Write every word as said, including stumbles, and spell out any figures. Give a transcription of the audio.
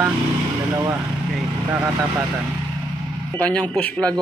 Dalawa. Okay, kakatapatan. Yung kanyang push plug.